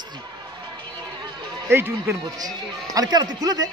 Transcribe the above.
এই টুন পেন বলছি। আর কেন তুই খুলে দে।